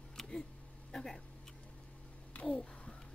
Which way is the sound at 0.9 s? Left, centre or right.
Centre.